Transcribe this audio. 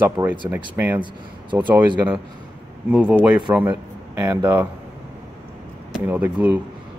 Separates and expands, so it's always going to move away from it, and the glue.